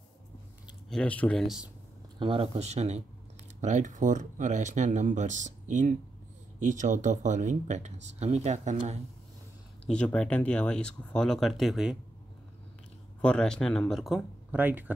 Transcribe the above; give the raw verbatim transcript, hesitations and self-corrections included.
Hello students, हमारा question है write four rational numbers in each of the following patterns. हमें क्या करना है, ये जो पैटर्न दिया हुआ है इसको फॉलो करते हुए four rational number को राइट करना।